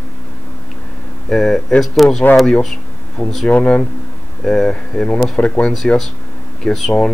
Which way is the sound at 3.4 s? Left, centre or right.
Left.